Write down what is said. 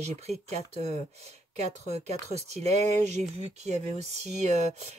J'ai pris 4 stylets. J'ai vu qu'il y avait aussi